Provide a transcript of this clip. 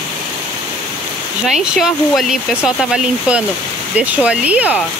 Já encheu a rua ali, o pessoal tava limpando. Deixou ali, ó.